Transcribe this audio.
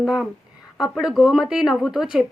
అప్పుడు గోమతి నవ్వుతూ.